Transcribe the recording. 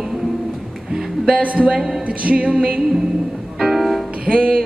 Best way to cheer me.